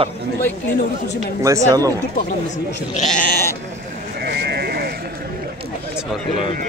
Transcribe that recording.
الله يسهل. تبارك الله.